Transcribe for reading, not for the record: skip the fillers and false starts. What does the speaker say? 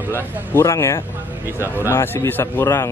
Kurang ya? Bisa kurang. Masih bisa kurang.